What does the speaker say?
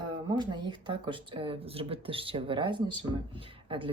Можна їх також зробити ще виразнішими. Для